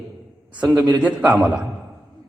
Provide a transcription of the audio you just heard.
संगमिरे देत का आम्हाला?